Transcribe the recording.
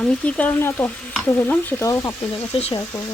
আমি কী কারণে এত অসুস্থ হলাম সেটাও আপনাদের কাছে শেয়ার করব।